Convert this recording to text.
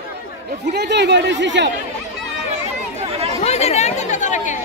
ফুটাই তো।